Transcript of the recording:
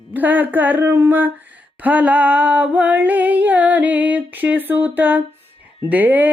ಕರ್ಮ ಫಲಾವಳಿಯ ನೀಕ್ಷಿಸುತ್ತ.